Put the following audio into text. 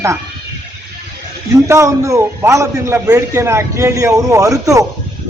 ಇಂಥ ಒಂದು ಭಾಳ ದಿನಗಳ ಬೇಡಿಕೆನ ಕೇಳಿ ಅವರು ಅರಿತು.